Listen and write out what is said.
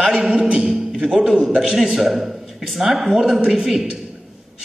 Kali Murti, if you go to Dakshineswar, it's not more than 3 feet.